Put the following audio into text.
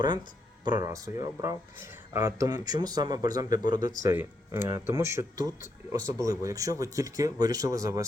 Бренд Proraso я обрав. Чому саме бальзам для бороди цей? Тому що тут особливо, якщо ви тільки вирішили завести.